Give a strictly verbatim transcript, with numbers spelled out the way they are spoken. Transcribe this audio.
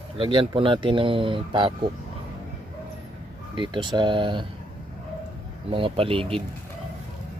Lagyan po natin ng pako dito sa mga paligid.